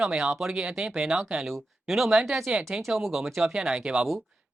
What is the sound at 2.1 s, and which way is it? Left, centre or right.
Speech, centre.